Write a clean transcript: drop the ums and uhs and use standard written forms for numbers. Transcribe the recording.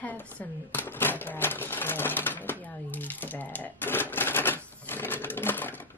I have some eyebrow gel. Maybe I'll use that. Just to.